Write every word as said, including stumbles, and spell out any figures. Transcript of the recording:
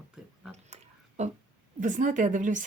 Мотиви. Да? Ви знаєте, я дивлюся.